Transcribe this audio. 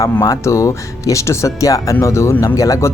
ಮಾತು ಎಷ್ಟು ಸತ್ಯ ಅನ್ನೋದು ನಮಗೆಲ್ಲ ಗೊತ್ತು.